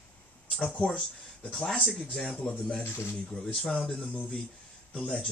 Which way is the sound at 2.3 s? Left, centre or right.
Left.